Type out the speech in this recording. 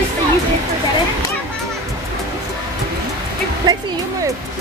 Lexi, you move.